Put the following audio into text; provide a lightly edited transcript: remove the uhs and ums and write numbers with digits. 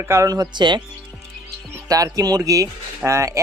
কারণ হচ্ছে টার্কি মুরগি।